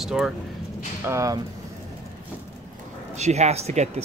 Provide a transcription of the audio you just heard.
Store. She has to get this.